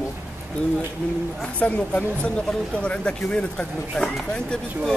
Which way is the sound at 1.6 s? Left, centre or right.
Centre.